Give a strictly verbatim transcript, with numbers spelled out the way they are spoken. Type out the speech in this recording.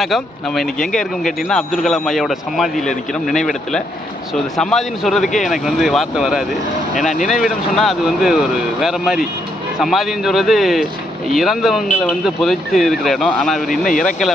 வணக்கம். நம்ம இன்னைக்கு எங்கே இருக்கோம்னு கேட்டிங்கன்னா அப்துல் கலாம் ஐயாவோட சமாதியில் நிற்கிறோம், நினைவிடத்தில். ஸோ இந்த சமாதின்னு சொல்கிறதுக்கே எனக்கு வந்து வார்த்தை வராது. ஏன்னா நினைவிடம் சொன்னால் அது வந்து ஒரு வேறு மாதிரி, சமாதின்னு சொல்கிறது இறந்தவங்களை வந்து புதைத்து இருக்கிற இடம். ஆனால் இவர் இன்னும் இறக்கலை.